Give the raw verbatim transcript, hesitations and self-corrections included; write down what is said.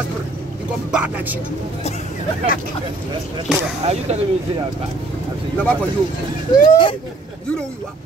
You come bad like shit. Are you telling me say I'm bad? Never for you. You know who you are.